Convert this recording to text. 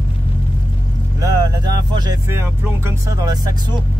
Là, la dernière fois, j'avais fait un plan comme ça dans la Saxo.